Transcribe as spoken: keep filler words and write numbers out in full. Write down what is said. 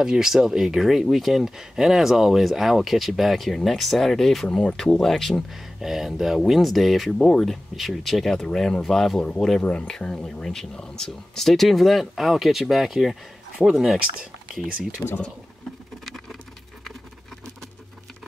Yourself a great weekend, and as always, I will catch you back here next Saturday for more tool action, and uh, Wednesday, if you're bored, be sure to check out the Ram Revival or whatever I'm currently wrenching on. So stay tuned for that. I'll catch you back here for the next K C Tool.